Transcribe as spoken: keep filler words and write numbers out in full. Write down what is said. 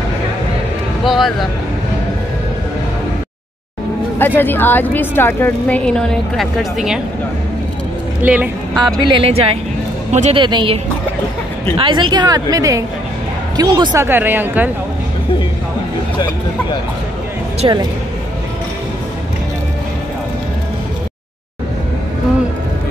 बहुत ज़्यादा। अच्छा जी, आज भी स्टार्टर में इन्होंने क्रैकर्स दिए हैं, ले लें, आप भी ले लें, जाएं, मुझे दे दें ये, आइजल के हाथ में दें। क्यों गुस्सा कर रहे हैं अंकल? चलें।